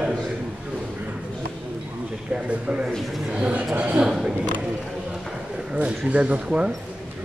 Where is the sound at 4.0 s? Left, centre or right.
Centre.